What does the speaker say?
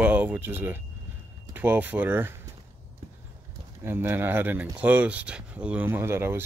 12, which is a 12 footer. And then I had an enclosed Aluma that I was